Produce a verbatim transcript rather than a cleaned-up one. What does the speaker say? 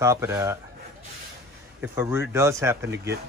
Top of that, if a root does happen to get